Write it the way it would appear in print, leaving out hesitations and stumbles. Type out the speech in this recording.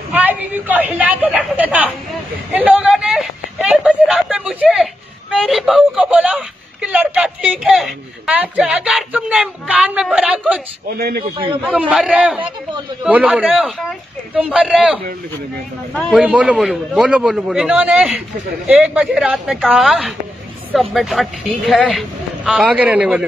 आई बीबी को हिला के रख देना। इन लोगों ने 1 बजे रात में मुझे, मेरी बहू को बोला कि लड़का ठीक है। अच्छा, अगर तुमने कान में भरा कुछ, नहीं, कुछ नहीं। तुम भर रहे हो, तुम भर रहे हो, तुम भर रहे हो। बोलो बोलो बोलो बोलो बोलो। इन्होंने 1 बजे रात में कहा सब बेटा ठीक है। कहाँ के रहने वाले?